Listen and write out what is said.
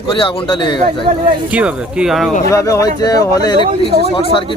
করে আগুনটা লেগে গেছে। কিভাবে কি? কিভাবে হয়েছে, হলে electric short circuit.